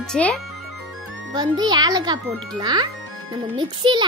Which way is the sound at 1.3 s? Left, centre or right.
Centre.